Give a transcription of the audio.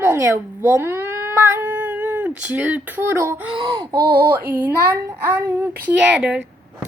원망 질투로 인한 피해를.